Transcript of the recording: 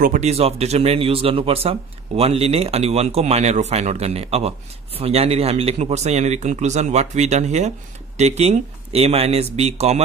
Properties of determinant use गर्नुपर्छ। 1 लिने अनि 1 को माइनर रो फाइन्ड आउट गर्ने। अब यहाँनिर हामी लेख्नुपर्छ, यहाँनिर conclusion, what we done here, taking a minus b common.